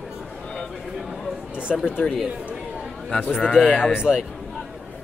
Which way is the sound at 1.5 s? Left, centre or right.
Right.